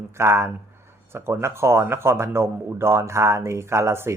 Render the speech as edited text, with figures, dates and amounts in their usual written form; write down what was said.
กาฬ สกลนคร นครพนม อุดรธานี กาฬสินธุ์